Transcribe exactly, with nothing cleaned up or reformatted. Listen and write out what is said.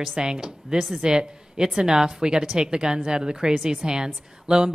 Saying, this is it, it's enough, we got to take the guns out of the crazies' hands. Lo and